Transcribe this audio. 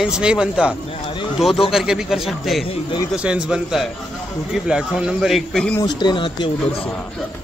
Sense नहीं बनता, दो दो करके भी कर सकते हैं। इधर ही तो सेंस बनता है, क्योंकि प्लेटफॉर्म नंबर 1 पे ही मोस्ट ट्रेन आती है उधर से।